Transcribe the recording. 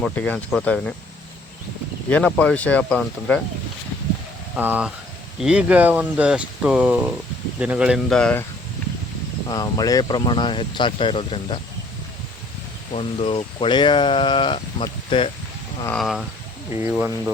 ಒಟ್ಟಿಗೆ ಹಂಚ್ಕೊಳ್ತಾ ಇದ್ದೀನಿ. ಏನಪ್ಪ ವಿಷಯಪ್ಪ ಅಂತಂದರೆ, ಈಗ ಒಂದಷ್ಟು ದಿನಗಳಿಂದ ಮಳೆಯ ಪ್ರಮಾಣ ಹೆಚ್ಚಾಗ್ತಾ ಇರೋದ್ರಿಂದ ಒಂದು ಕೊಳೆಯ ಮತ್ತು ಈ ಒಂದು.